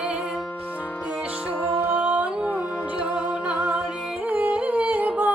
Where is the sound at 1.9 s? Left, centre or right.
Right.